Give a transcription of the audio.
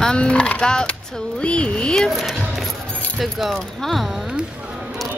I'm about to leave to go home.